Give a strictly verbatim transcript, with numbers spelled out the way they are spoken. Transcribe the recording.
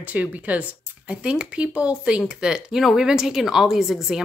Too, because I think people think that, you know, we've been taking all these exams.